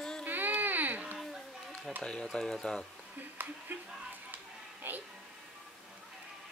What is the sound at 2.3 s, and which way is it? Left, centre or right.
Speech, centre.